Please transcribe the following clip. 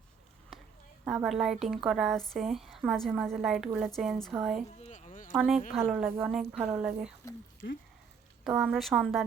আবার লাইটিং করা আছে, মাঝে মাঝে লাইটগুলো চেঞ্জ হয়। অনেক ভালো লাগে, অনেক ভালো লাগে। তো আমরা সন্ধ্যার।